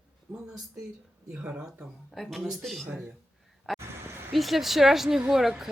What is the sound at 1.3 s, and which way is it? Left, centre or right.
Speech, right.